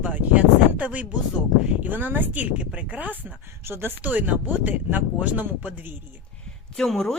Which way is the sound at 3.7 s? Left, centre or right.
Right.